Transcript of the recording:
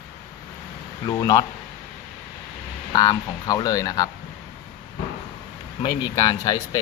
รูน็อต ตามของเขาเลยนะครับ ไม่มีการใช้สเป